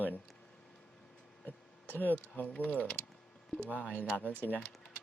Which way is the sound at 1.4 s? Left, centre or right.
Left.